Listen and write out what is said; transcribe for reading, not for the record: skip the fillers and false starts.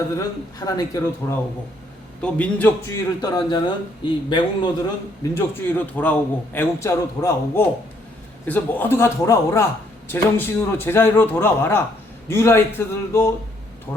자들은 하나님께로 돌아오고 또 민족주의를 떠난 자는 이 매국노들은 민족주의로 돌아오고 애국자로 돌아오고 그래서 모두가 돌아오라. 제정신으로 제자리로 돌아와라. 뉴라이트들도.